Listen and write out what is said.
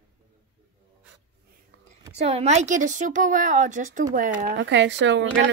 So we might get a super rare or just a rare. Okay, so we're gonna.